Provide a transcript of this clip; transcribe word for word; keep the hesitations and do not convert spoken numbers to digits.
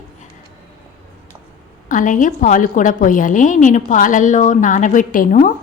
అలాగే పాలు కూడా పోయాలి. నేను పాలల్లో నానబెట్టాను.